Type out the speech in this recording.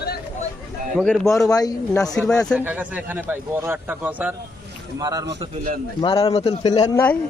আমাদের বড় ভাই নাসির ভাই আছেন। দেখা গেছে এখানে ভাই বড় একটা গজার, মারার মতো প্লেয়ার নাই। মারার মতন প্লেয়ার নাই।